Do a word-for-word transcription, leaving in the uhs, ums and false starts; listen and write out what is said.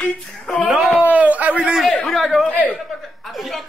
No, hey, we leave. We gotta go. Hey.